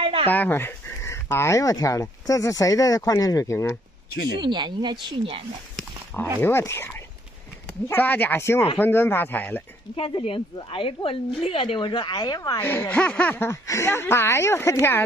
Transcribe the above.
待会儿，哎呦我天呐，这是谁的矿泉水瓶啊？去年应该去年的。哎呦我天呐，这家邢广坤真发财了。你看这灵芝，哎呀，给我乐的，我说哎呀妈呀！哎呦我天！